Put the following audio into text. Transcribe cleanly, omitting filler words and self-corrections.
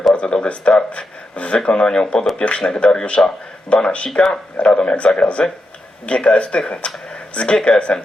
Bardzo dobry start w wykonaniu podopiecznych Dariusza Banasika. Radomiak zagra z GKS Tychy. Z GKS-em.